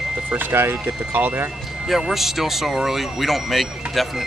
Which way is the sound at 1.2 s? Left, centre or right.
Right.